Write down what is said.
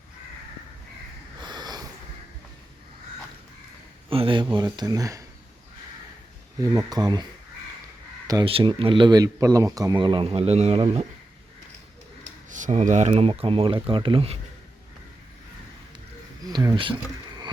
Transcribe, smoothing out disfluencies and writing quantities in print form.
അതേപോലെ തന്നെ ഈ മക്കാമും അത്യാവശ്യം നല്ല വലിപ്പമുള്ള മക്കാമുകളാണ്. നല്ല നീളമുള്ള സാധാരണ മക്കാമുകളെക്കാട്ടിലും അത്യാവശ്യം.